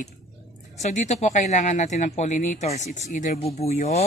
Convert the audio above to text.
So dito po kailangan natin ng pollinators. It's either bubuyog,